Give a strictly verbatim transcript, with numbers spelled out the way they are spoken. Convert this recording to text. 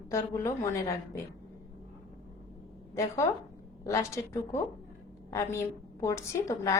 উত্তরগুলো মনে রাখবে। দেখো, লাস্টের টুকু আমি পড়ছি, তোমরা।